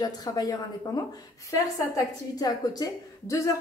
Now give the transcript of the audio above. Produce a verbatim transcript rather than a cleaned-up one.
travailleur indépendant, faire cette activité à côté, deux heures.